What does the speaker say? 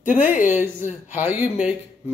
Today is how you make